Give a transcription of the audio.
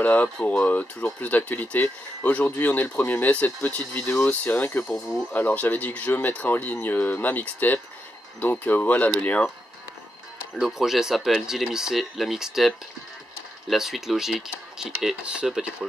Voilà pour toujours plus d'actualité. Aujourd'hui on est le 1er mai, cette petite vidéo c'est rien que pour vous. Alors j'avais dit que je mettrais en ligne ma mixtape, donc voilà le lien. Le projet s'appelle Dilemicé, la mixtape, la suite logique, qui est ce petit projet.